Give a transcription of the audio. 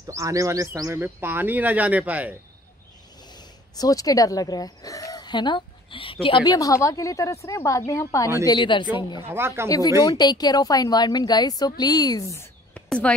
तो आने वाले समय में पानी ना जाने पाए। सोच के डर लग रहा है, है ना, कि अभी हम हवा के लिए तरस रहे हैं, बाद में हम पानी के लिए तरसेंगे। हवा कम If we don't take care of our environment guys, so please.